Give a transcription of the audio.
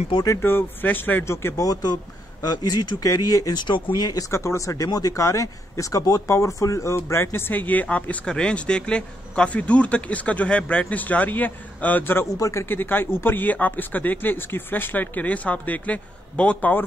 Important flash light जो कि बहुत easy to carry है, इन स्टॉक हुई है। इसका थोड़ा सा डेमो दिखा रहे हैं। इसका बहुत पावरफुल ब्राइटनेस है। ये आप इसका रेंज देख ले, काफ़ी दूर तक इसका जो है ब्राइटनेस जा रही है। ज़रा ऊपर करके दिखाई, ऊपर ये आप इसका देख ले, इसकी फ्लैश लाइट के रेस आप देख ले, बहुत पावर।